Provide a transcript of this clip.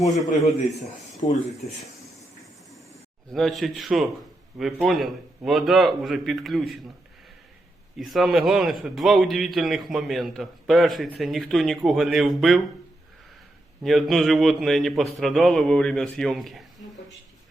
Може пригодиться. Пользуйтесь. Значить, що, ви поняли? Вода вже підключена. І саме головне, що два удивительных момента. Перший — це ніхто нікого не вбив, ні одно животное не пострадало во время съемки. Ну, почти.